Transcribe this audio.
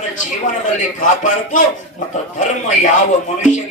ಜೀವನದಲ್ಲಿ ಕಾಪಾಡ್ತು. ಮತ್ತು ಧರ್ಮ ಯಾವ ಮನುಷ್ಯ.